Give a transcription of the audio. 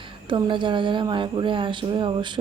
তোমরা যারা যারা মায়াপুরে আসবে অবশ্যই।